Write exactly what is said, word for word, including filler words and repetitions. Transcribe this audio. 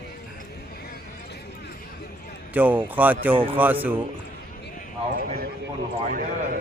โจข้อโจข้อสุ เอาเป็นคนหอยเด้อ